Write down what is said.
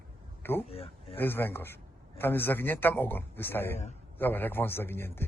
Tu? Ja. Jest węgorz. Tam jest zawinięty, tam ogon wystaje. Ja. Zobacz, jak wąs zawinięty.